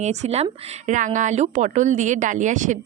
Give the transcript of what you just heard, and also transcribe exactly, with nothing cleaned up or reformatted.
নিয়েছিলাম রাঙা আলু পটল দিয়ে ডালিয়া সেদ্ধ।